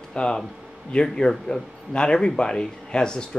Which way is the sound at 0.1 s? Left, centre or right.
Centre.